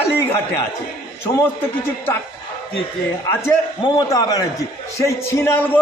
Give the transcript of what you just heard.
কালীঘাটে আছে, সমস্ত কিছু আছে মমতা ব্যানার্জি। সেই ছিনাল।